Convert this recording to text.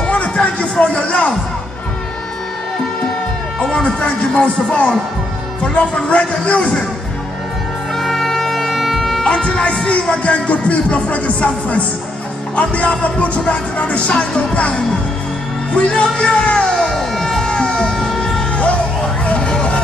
I want to thank you for your love. I want to thank you most of all for loving reggae music. Until I see you again, good people of Reggae Sumfest, on behalf of Buju Banton and the Shiloh Band, we love you!